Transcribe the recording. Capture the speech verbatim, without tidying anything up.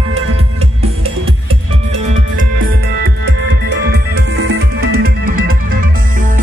(no speech)